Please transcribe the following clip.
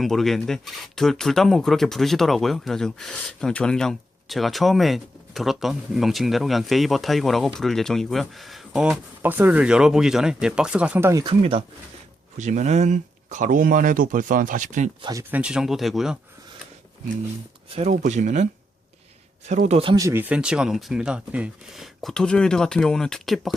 모르겠는데 둘 다 뭐 그렇게 부르시더라고요. 그래가지고 그냥 저는 그냥 제가 처음에 들었던 명칭대로 그냥 세이버 타이거라고 부를 예정이고요. 박스를 열어보기 전에, 예, 박스가 상당히 큽니다. 보시면은 가로만 해도 벌써 한 40cm 정도 되고요. 세로 보시면은 세로도 32cm가 넘습니다. 예, 고토조이드 같은 경우는 특히 박스